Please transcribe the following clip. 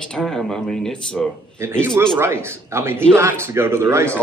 Time. I mean, it's And he will race. I mean, he likes to go to the races.